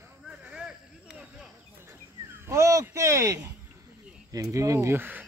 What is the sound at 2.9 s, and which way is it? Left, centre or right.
Speech, right.